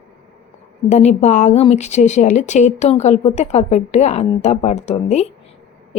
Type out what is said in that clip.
దాన్ని బాగా మిక్స్ చేసేయాలి. చేతితో కలిపితే పర్ఫెక్ట్గా అంతా పడుతుంది.